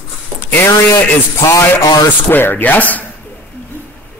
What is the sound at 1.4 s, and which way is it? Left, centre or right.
Speech, left.